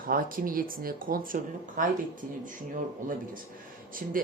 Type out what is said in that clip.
Hakimiyetini, kontrolünü kaybettiğini düşünüyor olabilir. Şimdi.